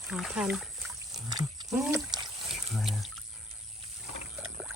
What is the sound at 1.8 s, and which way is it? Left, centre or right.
Speech, centre.